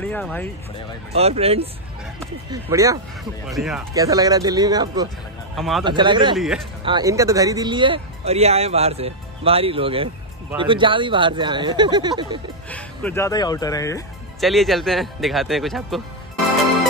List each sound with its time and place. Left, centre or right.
0.0 s speech: centre
1.1 s speech: centre
5.6 s speech: centre
5.9 s speech: centre
6.3 s speech: centre
6.8 s speech: centre
12.6 s speech: centre